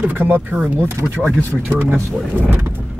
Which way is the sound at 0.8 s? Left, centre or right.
Right.